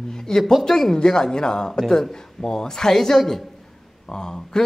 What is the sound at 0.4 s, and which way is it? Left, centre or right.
Speech, centre.